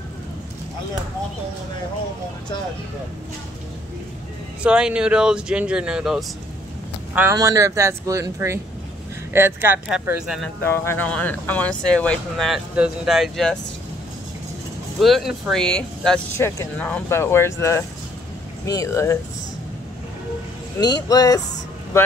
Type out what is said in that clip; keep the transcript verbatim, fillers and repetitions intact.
I left my phone at home on the charger though. Soy noodles, ginger noodles. I wonder if that's gluten-free. It's got peppers in it though. I don't want. I want to stay away from that. It doesn't digest. Gluten-free. That's chicken though. But where's the meatless? Meatless. But.